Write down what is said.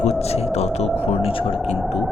হচ্ছে তত ঘূর্ণিঝড় কিন্তু।